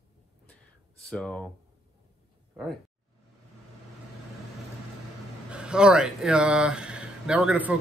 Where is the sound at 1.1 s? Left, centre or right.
Centre.